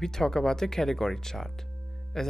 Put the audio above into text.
We talk about the category chart. As